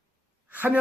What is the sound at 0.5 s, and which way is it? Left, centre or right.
Speech, right.